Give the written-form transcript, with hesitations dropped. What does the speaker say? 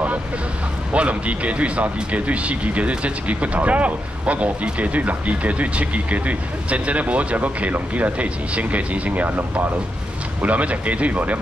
我两支鸡腿、三支鸡腿、四支鸡腿，这一支骨头拢无。我五支鸡腿、六支鸡腿、七支鸡腿，真正的无好食，阁摕两支来退钱，先摕钱先赢200落。有人欲食鸡腿无？